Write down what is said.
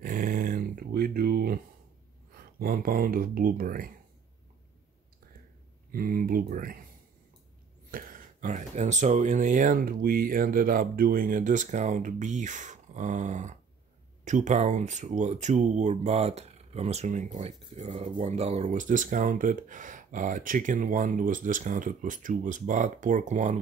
And we do 1 pound of blueberry. Blueberry. All right, and so in the end, we ended up doing a discount beef, 2 pounds, well, 2 were bought, I'm assuming like $1 was discounted. Chicken 1 was discounted, was 2 was bought. Pork 1